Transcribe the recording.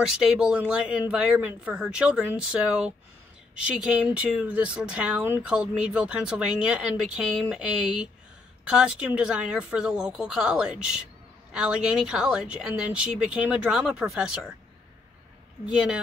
Stable environment for her children. So she came to this little town called Meadville, Pennsylvania, and became a costume designer for the local college, Allegheny College. And then she became a drama professor.